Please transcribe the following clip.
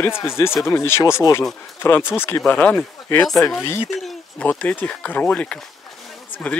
Принципе, здесь, я думаю, ничего сложного. Французские бараны – это вид вот этих кроликов. Смотрите.